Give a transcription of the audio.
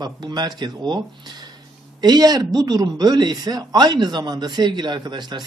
Bak bu merkez O. Eğer bu durum böyleyse aynı zamanda sevgili arkadaşlar,